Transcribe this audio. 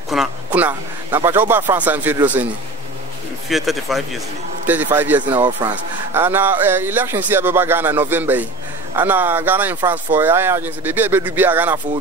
Kuna. Kuna. Na mpakyɛ, woba France a, mfeɛ dodoɔ sɛn ni? Mfeɛ 35 years ni. 35 years na wɔ France. Ana elections yi a ɛbɛba Ghana November yi, ana Ghana in France foɔ ayɛ adwene sɛ baabi a ɛbɛdu bi a Ghana foɔ.